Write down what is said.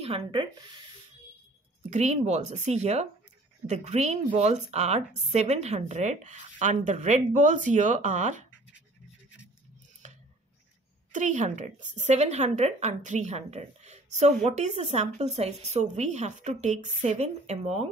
300 green balls. See here, the green balls are 700 and the red balls here are 300, 700 and 300. So what is the sample size? So we have to take 7 among